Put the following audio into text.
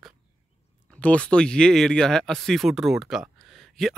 दोस्तों ये एरिया है 80 फुट रोड का। ये।